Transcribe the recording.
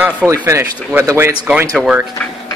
Not fully finished. The way it's going to work